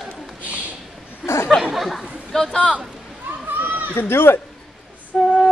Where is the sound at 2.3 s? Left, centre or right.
Centre.